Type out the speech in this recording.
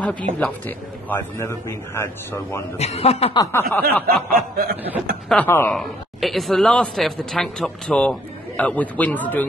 Hope you loved it. I've never been had so wonderfully. It is the last day of the Tank Top Tour with Windsor doing